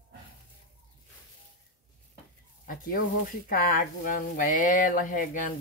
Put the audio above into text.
Aqui eu vou ficar aguando ela, regando.